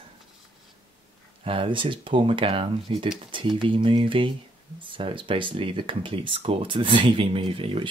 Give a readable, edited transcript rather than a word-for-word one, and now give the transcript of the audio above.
This is Paul McGann, who did the TV movie. So it's basically the complete score to the TV movie, which